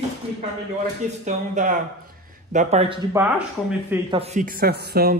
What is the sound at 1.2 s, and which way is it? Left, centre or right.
Speech, right.